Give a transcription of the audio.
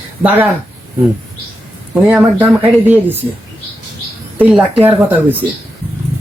বাগান। উনি আমার দাম কাটে দিয়ে দিছে, 3 লাখ টাকার কথা কইছে।